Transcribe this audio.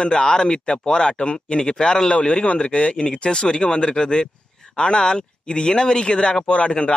என்று ஆரம்பித்த போராட்டம் இன்னைக்கு fair and lovely வரைக்கும் வந்திருக்கு, இன்னைக்கு செஸ் வரைக்கும் வந்திருக்கிறது. ஆனால் இது இனவெறிக்கு எதிராக போராடுகின்ற.